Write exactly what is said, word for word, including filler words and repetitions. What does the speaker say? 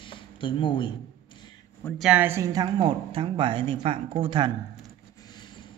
Tuổi Mùi. Con trai sinh tháng một, tháng bảy thì phạm cô thần.